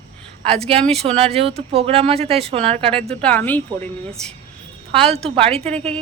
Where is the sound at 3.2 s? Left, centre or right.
Centre.